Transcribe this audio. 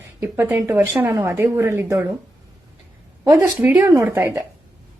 28 ವರ್ಷ ನಾನು ಅದೇ ಊರಲ್ಲಿದ್ದೋಳು. ಒಂದಷ್ಟು ವಿಡಿಯೋ ನೋಡ್ತಾ ಇದ್ದೆ.